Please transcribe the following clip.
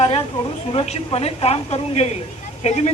सुरक्षितपणे काम करून घेईल. हे जे मी.